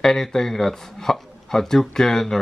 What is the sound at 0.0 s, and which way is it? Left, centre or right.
Speech, centre.